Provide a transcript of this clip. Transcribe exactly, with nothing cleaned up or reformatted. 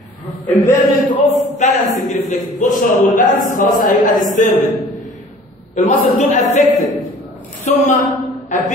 Impairment of balancing reflex، postural وال balance خلاص هيبقى disturbed. ال muscle tone affected. ثم.